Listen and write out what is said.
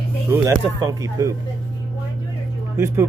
Ooh, that's a funky poop. Whose poop?